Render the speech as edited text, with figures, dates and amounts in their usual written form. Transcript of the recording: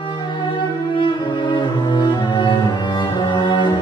(no speech)